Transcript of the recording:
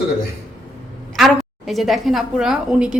আরো এই যে দেখেন আপুরা, উনি।